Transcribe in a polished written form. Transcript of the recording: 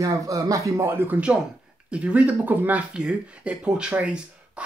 Have Matthew, Mark, Luke and John. If you read the book of Matthew, it portrays